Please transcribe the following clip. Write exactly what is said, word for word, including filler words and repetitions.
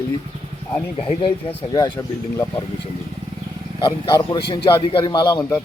आणि घाईघाईत ह्या सगळ्या अशा बिल्डिंगला परमिशन दिलं, कारण कॉर्पोरेशनचे अधिकारी मला म्हणतात.